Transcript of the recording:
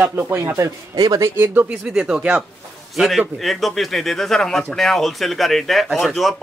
आप लोग को यहाँ पे ये बताइए, एक दो पीस भी देते हो क्या आप? सर एक दो पीस नहीं देते सर, हम अपने यहाँ होलसेल का रेट है। और जो है।